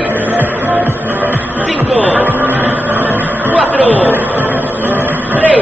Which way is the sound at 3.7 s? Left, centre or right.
Right.